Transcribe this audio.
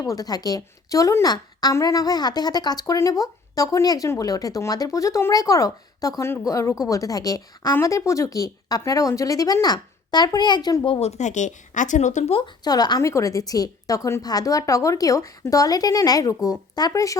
বলতে থাকে, চলুন না, আমরা না হয় হাতে হাতে কাজ করে নেব। তখনই একজন বলে ওঠে, তোমাদের পুজো তোমরাই করো। তখন রুকু বলতে থাকে, আমাদের পুজো কি, আপনারা অঞ্জলি দিবেন না? তারপরে একজন বউ বলতে থাকে, আচ্ছা নতুন বউ, চলো আমি করে দিচ্ছি। তখন ভাদু আর টগরকেও দলে টেনে নেয় রুকু। তারপরে।